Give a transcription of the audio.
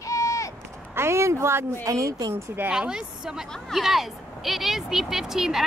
I didn't vlog anything today. That was so much. You guys, it is the 15th and